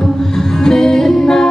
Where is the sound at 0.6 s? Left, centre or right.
Centre.